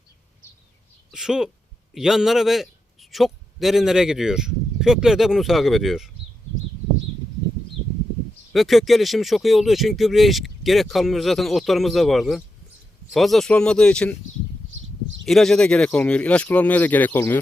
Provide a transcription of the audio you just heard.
Su yanlara ve çok derinlere gidiyor. Kökler de bunu takip ediyor. Ve kök gelişimi çok iyi olduğu için gübreye hiç gerek kalmıyor. Zaten otlarımız da vardı. Fazla sulanmadığı için ilaca da gerek olmuyor. İlaç kullanmaya da gerek olmuyor.